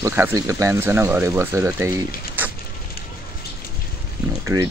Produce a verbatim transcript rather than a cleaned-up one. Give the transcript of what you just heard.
खासै प्लान छैन, घरै बसेर त्यही नोट।